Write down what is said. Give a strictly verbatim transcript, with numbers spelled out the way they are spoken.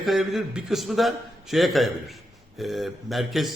Kayabilir, bir kısmı da şeye kayabilir. E, merkez.